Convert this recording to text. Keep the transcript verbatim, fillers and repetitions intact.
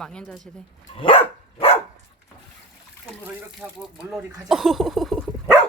망연자실해. 손으로 이렇게 하고 물놀이 가자.